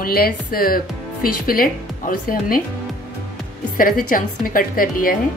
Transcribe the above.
Boneless fish fillet और उसे हमने इस तरह से चंक्स में कट कर लिया है।